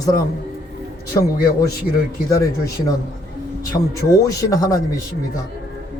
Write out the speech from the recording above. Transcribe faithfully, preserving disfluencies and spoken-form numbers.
사람 천국에 오시기를 기다려 주시는 참 좋으신 하나님이십니다.